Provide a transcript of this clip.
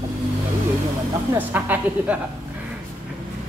Mình nghĩ vậy nhưng mình nói nó sai.